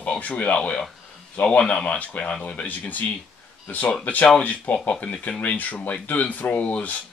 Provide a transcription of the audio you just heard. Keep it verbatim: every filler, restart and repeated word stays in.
But I'll show you that later. So I won that match quite handily, but as you can see, the sort the challenges pop up and they can range from like doing throws.